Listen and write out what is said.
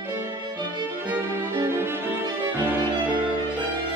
(no speech)